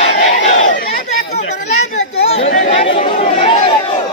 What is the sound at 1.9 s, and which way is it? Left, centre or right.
Chatter, left.